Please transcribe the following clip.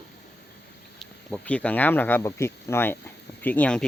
บักพริกก็งามแล้วครับบักพริกน้อยบักพริกอิหยังพริก